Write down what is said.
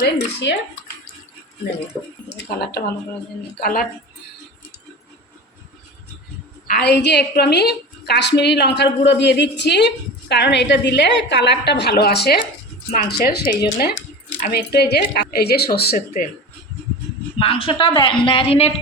মিশিয়ে নেব। কালারটা ভালো করার জন্য কালার। আর এই যে একটু আমি কাশ্মীরি লঙ্কার গুঁড়ো দিয়ে দিচ্ছি, কারণ এটা দিলে কালারটা ভালো আসে মাংসের, সেই জন্যে আমি একটু এই যে সর্ষের তেল। মাংসটা ম্যারিনেট।